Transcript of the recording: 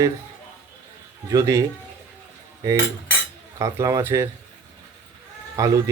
যদি এই কাতলা মাছের আলু।